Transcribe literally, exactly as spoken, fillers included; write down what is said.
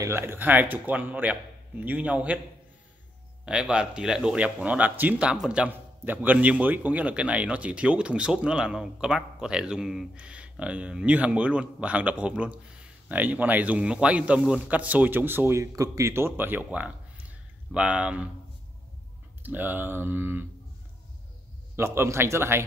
Lại được hai chục con nó đẹp như nhau hết. Đấy, và tỷ lệ độ đẹp của nó đạt chín mươi tám phần trăm, đẹp gần như mới, có nghĩa là cái này nó chỉ thiếu cái thùng xốp nữa là nó, các bác có thể dùng uh, như hàng mới luôn và hàng đập hộp luôn. Đấy, những con này dùng nó quá yên tâm luôn, cắt sôi chống sôi cực kỳ tốt và hiệu quả. Và uh, lọc âm thanh rất là hay.